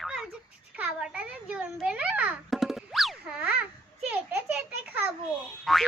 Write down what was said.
খাবারটা যে জমবে না, হ্যাঁ চেটে চেটে খাবো।